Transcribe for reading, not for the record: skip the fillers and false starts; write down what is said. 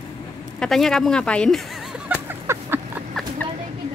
Katanya kamu ngapain?